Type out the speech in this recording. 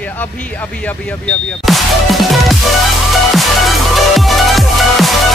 अभी अभी अभी अभी अभी अभी।